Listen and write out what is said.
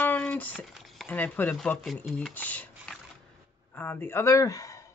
And I put a book in each. The other